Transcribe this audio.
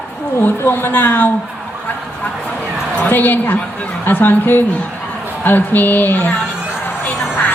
โอ้โหตวงมะนาว ใจเย็นค่ะอ่ะช้อนครึ่ง โอเค